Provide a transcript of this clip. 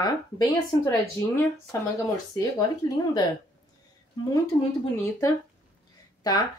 Bem acinturadinha, essa manga morcego, olha que linda. Muito, muito bonita, tá?